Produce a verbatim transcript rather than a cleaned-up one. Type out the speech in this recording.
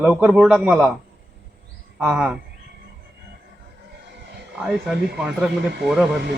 लवकर भरून टाक मला. हां हां. काय झाली कॉन्ट्रॅक्टमध्ये पोरं भरली.